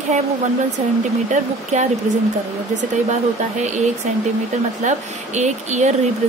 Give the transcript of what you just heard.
है वो 1 1 सेंटीमीटर वो क्या रिप्रेजेंट कर रही है। जैसे कई बार होता है 1 सेंटीमीटर मतलब एक ईयर।